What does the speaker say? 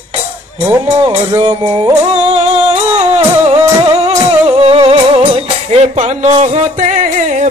ও মৰম এ পানহতে।